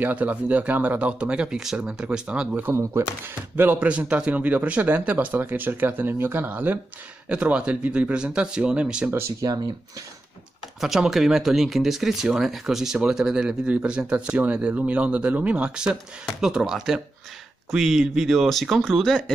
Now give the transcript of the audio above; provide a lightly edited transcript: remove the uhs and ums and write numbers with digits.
La videocamera da 8 megapixel, mentre questa è una 2. Comunque ve l'ho presentato in un video precedente, basta che cercate nel mio canale e trovate il video di presentazione, mi sembra si chiami, facciamo che vi metto il link in descrizione, così se volete vedere il video di presentazione del Lumilon e del Lumimax lo trovate. Qui il video si conclude.